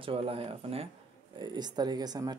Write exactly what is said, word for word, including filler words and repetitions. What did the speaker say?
वाला है अपने इस तरीके से मैं।